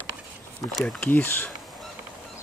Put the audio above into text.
We've got geese.